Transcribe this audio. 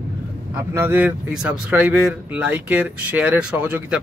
আপনাদের এই সাবস্ক্রাইবের, লাইকের, শেয়ারের সহযোগিতা।